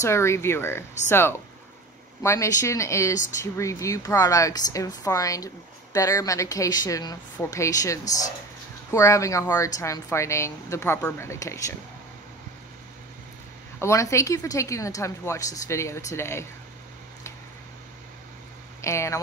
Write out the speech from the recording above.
A reviewer. So, my mission is to review products and find better medication for patients who are having a hard time finding the proper medication. I want to thank you for taking the time to watch this video today. And I